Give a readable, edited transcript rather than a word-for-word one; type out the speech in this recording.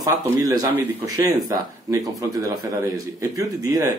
Fatto mille esami di coscienza nei confronti della Ferraresi e più di dire.